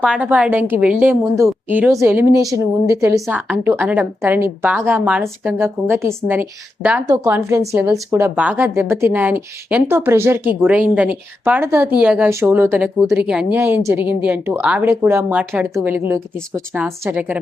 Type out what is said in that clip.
పాట పాడడానికి వెళ్లే ముందు ఈరోజు ఎలిమినేషన్ ఉంది తెలుసా అంటూ అనడం తనని బాగా మానసికంగా కుంగతీసిందని, దాంతో కాన్ఫిడెన్స్ లెవెల్స్ కూడా బాగా దెబ్బతిన్నాయని, ఎంతో ప్రెషర్కి గురైందని, పాడుతా తీయగా షోలో తన కూతురికి అన్యాయం జరిగింది అంటూ ఆవిడ కూడా మాట్లాడుతూ వెలుగులోకి తీసుకొచ్చిన ఆశ్చర్యకరమైన.